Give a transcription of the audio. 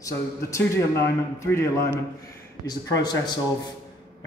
So the 2D alignment and 3D alignment is the process of